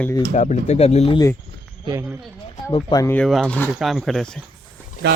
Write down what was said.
આપણે તગાર લઈ લે. બપ્પાની એવું આમ કામ કરે છે.